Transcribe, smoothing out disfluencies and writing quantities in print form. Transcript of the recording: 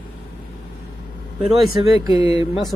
Pero ahí se ve que más o